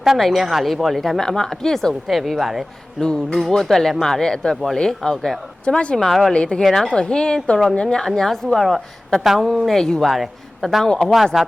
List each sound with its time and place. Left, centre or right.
0.2 s speech: centre
3.0 s speech: centre
5.6 s speech: left
6.0 s speech: centre
6.3 s speech: left
6.6 s a woman's voice: centre
9.6 s speech: centre
10.8 s speech: centre
11.3 s speech: centre